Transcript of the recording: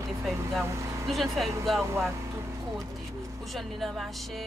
Fèy lougawou. Nou jwenn fèy lougawou a tout kote. Ou jwenn li nan mache.